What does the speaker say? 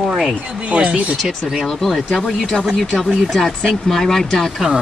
48, or see the tips available at www.syncmyride.com.